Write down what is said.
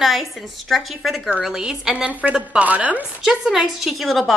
Nice and stretchy for the girlies. And then for the bottoms, just a nice cheeky little